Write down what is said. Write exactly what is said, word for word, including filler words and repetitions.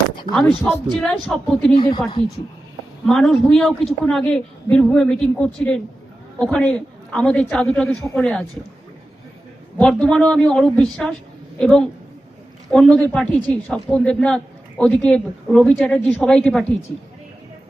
আমি সব জেলায় সব প্রতিনিধিদের পাঠিয়েছি। মানস ভূঁইয়াও কিছুক্ষণ আগে বীরভূমে মিটিং করছিলেন, ওখানে আমাদের চাঁদু টাদু সকলে আছে। বর্ধমানেও আমি অরূপ বিশ্বাস এবং অন্যদের পাঠিয়েছি, স্বপন দেবনাথ, ওদিকে রবি চ্যাটার্জি, সবাইকে পাঠিয়েছি।